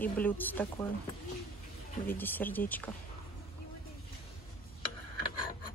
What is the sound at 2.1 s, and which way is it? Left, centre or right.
Speech, centre.